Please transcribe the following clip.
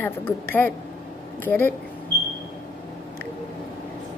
Have a good pet. Get it?